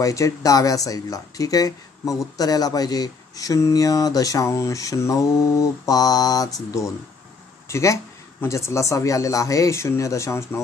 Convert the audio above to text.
ठेवायचे डाव्या साईडला. ठीक आहे, मग उत्तर यायला पाहिजे 0.952. ठीक आहे, म्हणजेच लसावी आलेला आहे 0.9.